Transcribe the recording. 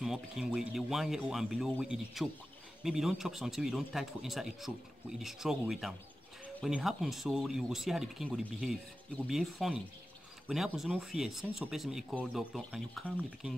Small pikin wey e dey 1 year old and below wey e dey choke. Maybe e don chop something wey e don tight for inside e throat, wey e dey struggle with am. When e happen so, you go see how the pikin go dey behave. E go behave funny. When e happen so, no fear. Send some person make e call doctor and you calm the pikin.